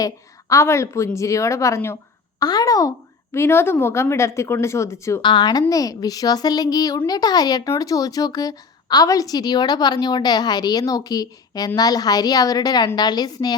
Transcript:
അവൾ പുഞ്ചിരിയോടെ പറഞ്ഞു. ആണോ? വിനോദ് മുഖം വിടർത്തിക്കൊണ്ട് ചോദിച്ചു. ആണെന്നേ, വിശ്വാസമില്ലെങ്കിൽ ഉണ്ണിയേട്ട ഹരിയേട്ടനോട് ചോദിച്ചു നോക്ക്. അവൾ ചിരിയോടെ പറഞ്ഞുകൊണ്ട് ഹരിയെ നോക്കി. എന്നാൽ ഹരി അവരുടെ രണ്ടാളുടെയും സ്നേഹ.